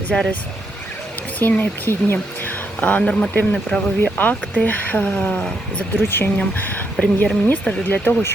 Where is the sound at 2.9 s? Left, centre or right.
Centre.